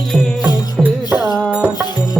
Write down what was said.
ஏற்றுதான்.